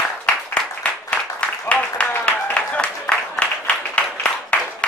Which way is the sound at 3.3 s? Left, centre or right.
Centre.